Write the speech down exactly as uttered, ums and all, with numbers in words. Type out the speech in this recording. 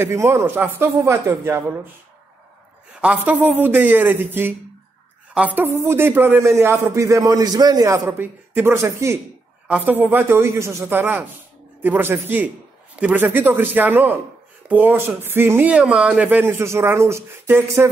Επιμόνως. Αυτό φοβάται ο διάβολος. Αυτό φοβούνται οι αιρετικοί. Αυτό φοβούνται οι πλανεμένοι άνθρωποι, οι δαιμονισμένοι άνθρωποι, την προσευχή. Αυτό φοβάται ο ίδιος ο σατανάς, την προσευχή. Την προσευχή των χριστιανών, που ως θυμίαμα ανεβαίνει στους ουρανούς και εξευ...